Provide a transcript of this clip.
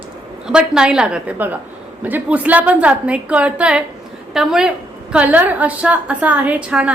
But नाही लागत आहे बघा, म्हणजे पुसला पण जात नाही, कळतंय. त्यामुळे कलर असा आहे, छान.